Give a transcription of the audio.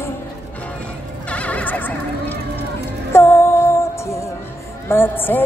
多甜蜜這。